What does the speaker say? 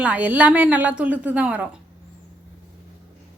எல்லாமே நல்லா துளுத்து தான் வரும்.